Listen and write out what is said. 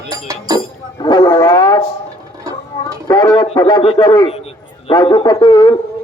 सर्व पदाधिकारी राजू पाटील.